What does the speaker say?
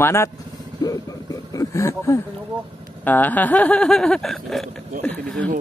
Manat.